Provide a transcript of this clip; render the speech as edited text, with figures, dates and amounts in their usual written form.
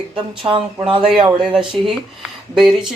एकदम छान, कुणालाही आवडेल अशी ही बेरीची.